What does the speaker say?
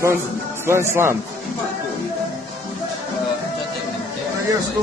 Sklon slampu.